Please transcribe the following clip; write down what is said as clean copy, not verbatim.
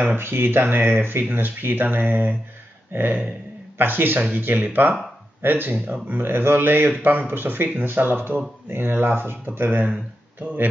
Ποιοι ήταν fitness, ποιοι ήταν παχύσαρκοι κλπ. Έτσι. Εδώ λέει ότι πάμε προς το fitness, αλλά αυτό είναι λάθος, ποτέ δεν το.